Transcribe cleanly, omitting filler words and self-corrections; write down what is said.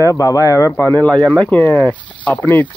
बाबा ऐवें पानी लाई जांदा कि अपनी।